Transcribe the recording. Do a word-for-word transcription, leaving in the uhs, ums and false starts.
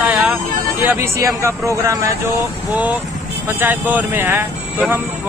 आया कि अभी सी एम का प्रोग्राम है जो वो पंचायत भवन में है, तो हम।